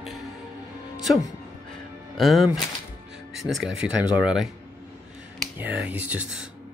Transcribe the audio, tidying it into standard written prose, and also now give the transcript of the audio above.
So, I've seen this guy a few times already. Yeah, he's just...